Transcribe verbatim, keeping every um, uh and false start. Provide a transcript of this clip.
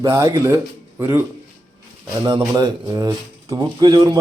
ബാഗിൽ ഒരു എന്നാ നമ്മുടെ ഏഹ്, തൂക്ക് ചോറും.